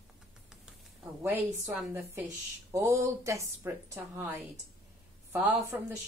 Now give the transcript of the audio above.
Away swam the fish, all desperate to hide, far from the